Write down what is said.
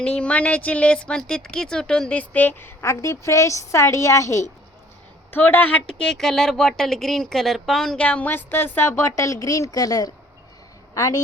आणि मण्याची लेस पण तितकीच उठून दिसते. अगदी फ्रेश साडी आहे. थोडा हटके colour, bottle green colour पाहून घ्या. मस्त असा bottle green colour आणि.